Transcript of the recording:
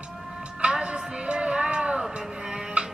I just need a helping hand.